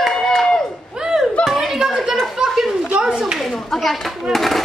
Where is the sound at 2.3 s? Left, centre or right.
Centre.